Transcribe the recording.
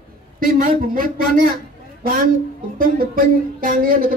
26000នាក់បានកំពុងបំពេញការងារនៅ។